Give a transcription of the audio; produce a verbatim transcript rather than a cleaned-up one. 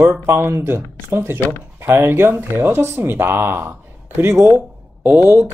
Were found, 수동태죠. 발견되어졌습니다. 그리고 all.